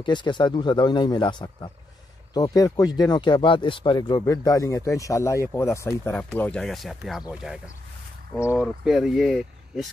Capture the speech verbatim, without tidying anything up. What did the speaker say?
कि इसके साथ दूसरा दवाई नहीं मिला सकता। तो फिर कुछ दिनों के बाद इस पर एग्रोविट डालेंगे तो इंशाल्लाह ये पौधा सही तरह पूरा हो जाएगा, सेहतयाब हो जाएगा। और फिर ये इस।